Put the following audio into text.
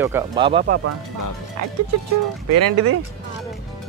ఒక బాబా పాప పేరేంటిది?